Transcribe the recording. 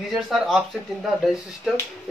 Gizzards are absent in the digestive system.